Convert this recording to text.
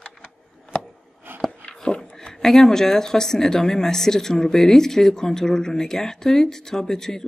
خب، اگر مجدد خواستین ادامه مسیرتون رو برید، کلید کنترل رو نگه دارید تا بتونید.